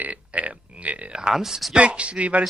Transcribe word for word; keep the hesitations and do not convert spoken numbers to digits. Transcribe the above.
Eh, eh, hans spökskrivare.